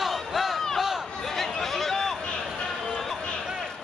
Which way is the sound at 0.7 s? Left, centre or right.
Centre.